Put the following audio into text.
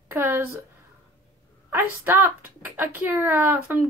Because I stopped Akira from